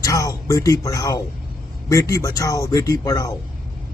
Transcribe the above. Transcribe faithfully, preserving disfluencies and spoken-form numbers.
Bachao Beti Padhao, Beti Bachao Beti Padhao.